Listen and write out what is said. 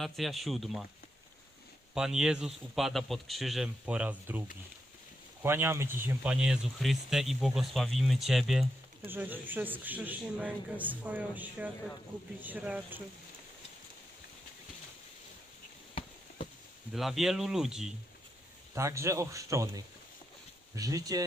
Stacja siódma. Pan Jezus upada pod krzyżem po raz drugi. Kłaniamy Ci się, Panie Jezu Chryste, i błogosławimy Ciebie, Żeś przez krzyż i mękę swoją świat odkupić raczył. Dla wielu ludzi, także ochrzczonych, życie